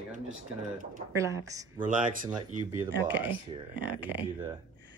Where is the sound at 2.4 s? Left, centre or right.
Right.